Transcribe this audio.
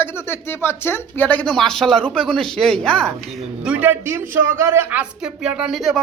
কিন্তু দেখতেই পাচ্ছেন পিয়াটা কিন্তু মার্শাল্লাহ রূপে গুণে সেই। হ্যাঁ, দুইটা ডিম সহকারে আজকে পিয়াটা নিতে।